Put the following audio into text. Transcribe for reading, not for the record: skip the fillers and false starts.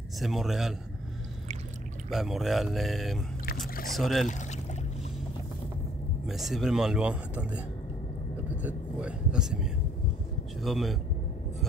C'est Montréal. Ben, Montréal, Sorel. Mais c'est vraiment loin. Attendez. Peut-être, ouais, là c'est mieux. Je dois me